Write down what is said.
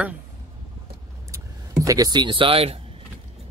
Take a seat inside.